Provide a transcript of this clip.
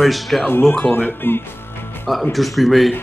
To get a look on it, and that would just be me.